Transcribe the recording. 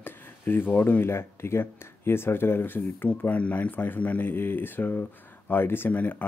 Reward मिला है, ठीक है। ये सर्च 2.95 मैंने इस आईडी से मैंने।